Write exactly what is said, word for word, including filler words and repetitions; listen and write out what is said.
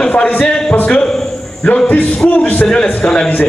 Les pharisiens, parce que le discours du Seigneur les scandalisait.